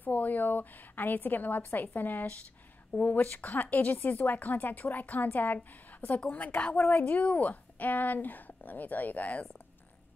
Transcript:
Portfolio. I need to get my website finished. Well, which agencies do I contact? Who do I contact? I was like, oh my God, what do I do? And let me tell you guys,